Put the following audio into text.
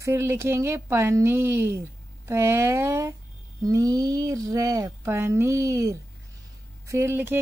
फिर लिखेंगे पनीर, प नी र पनीर। फिर लिखेंगे।